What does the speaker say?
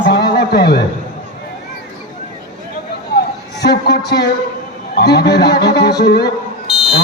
ভাড়া করতে হবে। সেভ করছে আমাদের দিব্যেন্দু একাদশ। লোক।